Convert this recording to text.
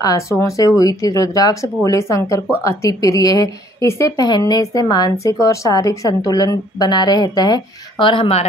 आंसुओं से हुई थी। रुद्राक्ष भोले शंकर को अति प्रिय है। इसे पहनने से मानसिक और शारीरिक संतुलन बना रहता है और हमारा।